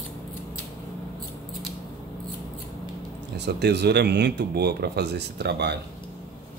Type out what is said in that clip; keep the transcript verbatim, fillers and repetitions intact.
Essa tesoura é muito boa para fazer esse trabalho.